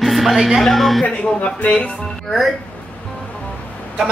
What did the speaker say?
Sa balay na. Wala mo kan ingon nga place. Word.